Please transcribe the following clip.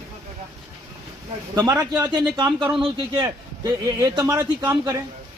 તમારા કહેવાથી એને કામ કરવાનું કે એ તમારાથી કામ કરે?